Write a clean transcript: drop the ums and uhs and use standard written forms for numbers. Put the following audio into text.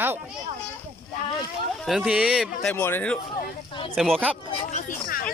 เรื่องทีใส่หมวกเลยลูก ใส่หมวกครับ